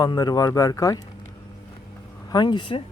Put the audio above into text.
Hayvanları var Berkay. Hangisi?